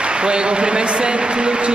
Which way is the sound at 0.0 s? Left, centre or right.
Right.